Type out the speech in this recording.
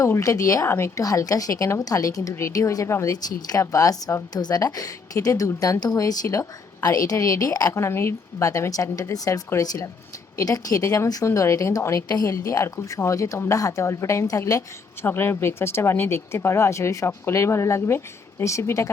উল্টে দিয়ে আমি একটু হালকা সেঁকে নেবো, তাহলে কিন্তু রেডি হয়ে যাবে আমাদের ছিলকা বা সফট ধোসাটা। খেতে দুর্দান্ত হয়েছিল। আর এটা রেডি। এখন আমি বাদামের চাটনিটাতে সার্ভ করেছিলাম। এটা খেতে যেমন সুন্দর, এটা কিন্তু অনেকটা হেলদি আর খুব সহজে তোমরা হাতে অল্প টাইম থাকলে সকালের ব্রেকফাস্টটা বানিয়ে দেখতে পারো। আশা করি সকলের ভালো লাগবে রেসিপিটা।